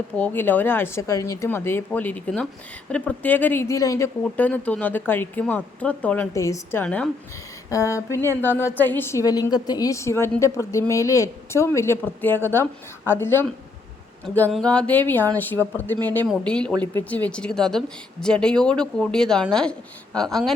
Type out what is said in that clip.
പോകില്ല. ഒരാഴ്ച കഴിഞ്ഞിട്ടും അതേപോലെ ഇരിക്കുന്നു. ഒരു പ്രത്യേക രീതിയിൽ അതിന്റെ കൂട്ടെന്ന് തോന്നുന്നു. അത് കഴിക്കുമ്പോൾ അത്രത്തോളം ടേസ്റ്റാണ്. പിന്നെ എന്താണെന്ന് വെച്ചാൽ ഈ ശിവന്റെ പ്രതിമയിലെ ഏറ്റവും വലിയ പ്രത്യേകത അതിൽ ഗംഗാദേവിയാണ് ശിവപ്രതിമയുടെ മുടിയിൽ ഒളിപ്പിച്ച് വെച്ചിരിക്കുന്നത്. അതും ജടയോട് കൂടിയതാണ്. അങ്ങനെ.